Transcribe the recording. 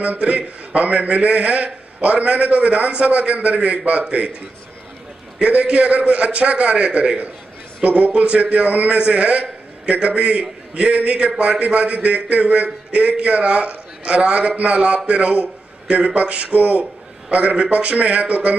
मंत्री हमें मिले हैं। और मैंने तो विधानसभा के अंदर भी एक बात कही थी कि देखिए, अगर कोई अच्छा कार्य करेगा तो गोकुल सेतिया उनमें से है कि कभी ये नहीं कि पार्टीबाजी देखते हुए एक ही राग अपना लापते रहो कि विपक्ष को, अगर विपक्ष में है तो कमी।